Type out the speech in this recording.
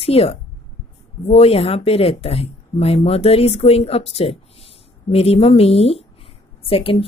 Here. वो यहाँ पे रहता है। My mother is going upstairs. मेरी मम्मी सेकंड।